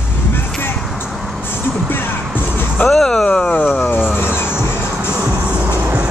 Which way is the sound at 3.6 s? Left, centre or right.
Left.